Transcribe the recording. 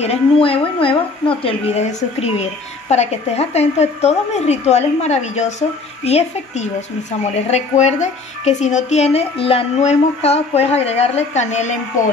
Eres nuevo y nueva, no te olvides de suscribir para que estés atento de todos mis rituales maravillosos y efectivos. Mis amores, recuerde que si no tiene la nuez moscada, puedes agregarle canela en polvo.